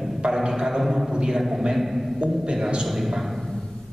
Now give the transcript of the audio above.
para que cada uno pudiera comer un pedazo de pan.